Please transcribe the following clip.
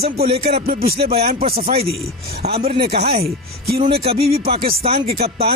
को लेकर अपने पिछले बयान पर सफाई दी। आमिर ने कहा है कि उन्होंने कभी भी पाकिस्तान के कप्तान।